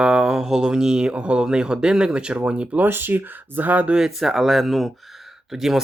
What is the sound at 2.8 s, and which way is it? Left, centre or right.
Speech, right.